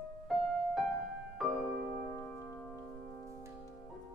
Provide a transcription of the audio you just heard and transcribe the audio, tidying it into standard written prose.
(no speech)